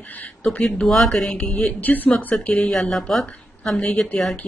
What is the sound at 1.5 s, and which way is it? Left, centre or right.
A woman's voice, left.